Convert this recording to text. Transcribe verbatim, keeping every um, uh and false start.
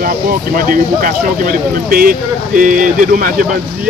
Rapport qui mande révokation, qui mande pour même payer et dédommager bandits.